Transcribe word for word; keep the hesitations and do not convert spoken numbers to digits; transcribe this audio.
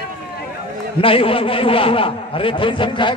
नहीं हुआ, नहीं हुआ। अरे फिर सब कहे।